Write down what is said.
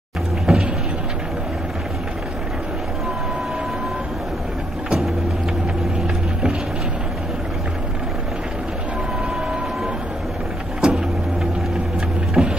(no speech)